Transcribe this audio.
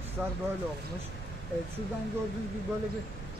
Böyle olmuş. Evet, şuradan gördüğünüz gibi böyle bir